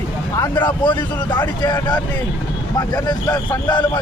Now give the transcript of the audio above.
ఆంధ్ర పోలీసులు దాడి చేయడాన్ని మా జర్నలిస్టుల సంఘాలు, మా